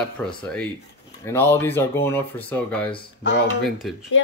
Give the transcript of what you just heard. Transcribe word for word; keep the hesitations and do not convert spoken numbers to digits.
Press a eight. And all of these are going up for sale, guys. They're all vintage.